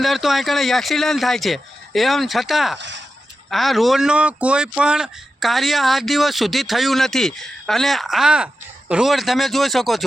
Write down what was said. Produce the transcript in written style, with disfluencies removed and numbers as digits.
અંદર તો અહીં કણે એક્સિડન્ટ થાય છે, એમ છતાં આ રોડનો કોઈ પણ કાર્ય આજ દિવસ સુધી થયું નથી. અને આ રોડ તમે જોઈ શકો છો.